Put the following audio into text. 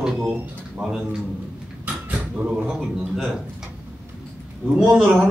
많은 노력을 하고 있는데 응원을 하는.